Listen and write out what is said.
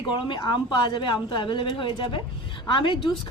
গরমে আম পাওয়া যাবে, আম তো অ্যাভেলেবেল হয়ে যাবে। আমের জুস।